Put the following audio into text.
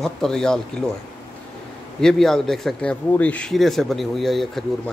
72 riyal kilo है। ये भी आप देख सकते हैं, पूरी शीरे से बनी हुई है ये खजूर।